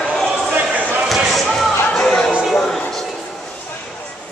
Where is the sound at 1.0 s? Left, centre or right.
Centre.